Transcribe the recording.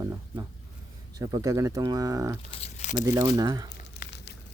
No. So pagka ganitong madilaw na.